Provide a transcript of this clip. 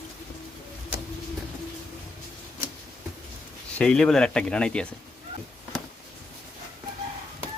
সেই লেভেলের একটা গ্রানাইটি আছে।